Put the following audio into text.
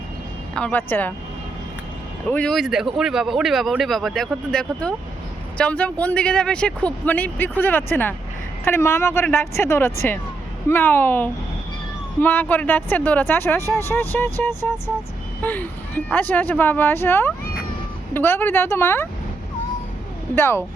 আমার বাচ্চারা। ওই ওই যে দেখো, ওরে বাবা, ওরে বাবা, ওরে বাবা, দেখো তো, দেখো তো, চমচম কোন দিকে যাবে সে খুব মানে খুঁজে পাচ্ছে না, খালি মা মা করে ডাকছে, দৌড়াচ্ছে, মাও মা করে ডাকছে, দৌড়াচ্ছে। আসো আসো আসো আসো আসো আসো আসো আসো আসো আসো বাবা, আসো, একটু গড় করে দাও তো মা, দাও।